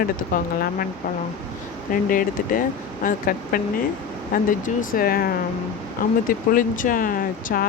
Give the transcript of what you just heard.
எடுத்துக்கோங்க. லெமன் பழம் 2 எடுத்துகிட்டு அதை கட் பண்ணி அந்த ஜூஸை அமுத்தி புழிஞ்ச.